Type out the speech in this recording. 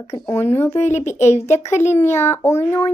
Bakın olmuyor böyle, bir evde kalın ya. Oyun.